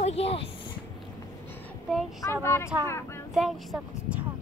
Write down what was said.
Oh yes. Bench double time. Bench double time.